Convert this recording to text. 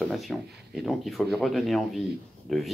Et donc il faut lui redonner envie de vivre.